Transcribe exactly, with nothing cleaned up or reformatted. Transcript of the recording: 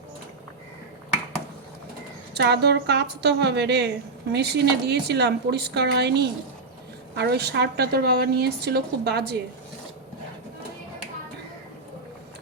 চাদর কাচতে হবে রে, মেশিনে দিয়েছিলাম, পরিষ্কার হয়নি। আর ওই শার্টটা তোর বাবা নিয়ে এসেছিলো, খুব বাজে।